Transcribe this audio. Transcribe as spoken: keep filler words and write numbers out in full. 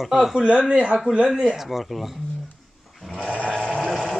آه كلها مليحة، كلها مليحة. تبارك الله.